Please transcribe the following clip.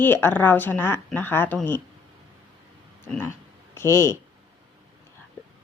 ที่เราชนะนะคะ ตรงนี้ นะโอเค